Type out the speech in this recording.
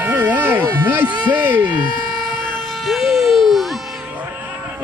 All right, nice save. Woo.